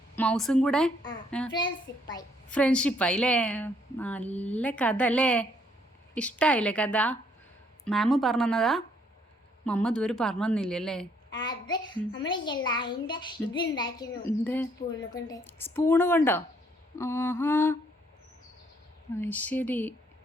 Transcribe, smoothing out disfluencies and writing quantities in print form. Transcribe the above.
മൗസും കൂടെ ഫ്രണ്ട്ഷിപ്പായി. ഫ്രണ്ട്ഷിപ്പായി അല്ലേ? നല്ല കഥ അല്ലേ? ഇഷ്ടായില്ലേ കഥ? മാമ പറഞ്ഞതാ? മമ്മ ഇതുവരെ പറഞ്ഞില്ലേ? അത് നമ്മള് അതിന്റെ ഇത് ഉണ്ടാക്കുന്നു. എന്ത്? സ്പൂണ് കൊണ്ട്. സ്പൂണ് കൊണ്ടോ? ആഹാ, അത് ശരി.